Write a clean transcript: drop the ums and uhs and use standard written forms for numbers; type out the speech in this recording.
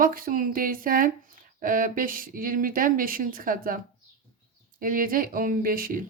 Maksimum deyilsə 5, 20-dən 5-ini çıxacağam. Eləyəcək 15 il.